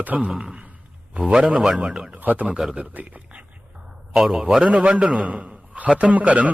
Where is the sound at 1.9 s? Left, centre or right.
Right.